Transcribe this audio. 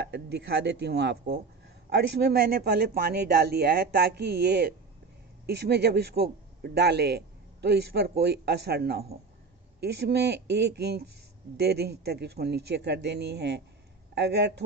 दिखा देती हूँ आपको। और इसमें मैंने पहले पानी डाल दिया है ताकि ये इसमें जब इसको डाले तो इस पर कोई असर ना हो। इसमें 1 इंच 1.5 इंच तक इसको नीचे कर देनी है। अगर।